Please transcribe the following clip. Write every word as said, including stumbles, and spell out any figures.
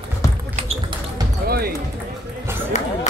Roy.